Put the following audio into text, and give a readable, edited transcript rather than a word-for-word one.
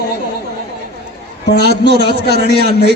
પણ આજનો રાજકારણી આ નહીં.